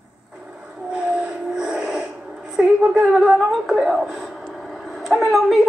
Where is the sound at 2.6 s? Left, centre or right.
Right.